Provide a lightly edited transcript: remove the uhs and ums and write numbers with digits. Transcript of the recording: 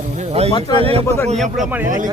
પતરા લઈને બધો નિયમ પ્રમાણે.